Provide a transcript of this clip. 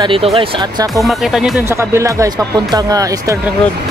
Dito guys, at sa kung makita nyo dun sa kabila guys, papuntang Eastern Ring Road.